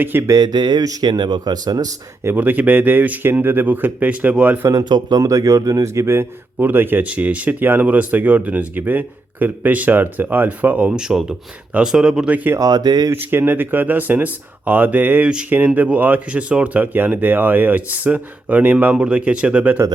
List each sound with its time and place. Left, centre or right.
0.0 s speech: right
0.3 s speech: right
2.2 s speech: right
4.6 s speech: right
6.6 s speech: right
7.0 s speech: right
10.9 s speech: centre
13.1 s speech: right